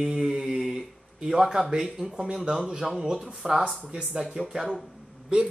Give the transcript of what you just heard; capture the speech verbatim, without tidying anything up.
E, e eu acabei encomendando já um outro frasco, porque esse daqui eu quero beber.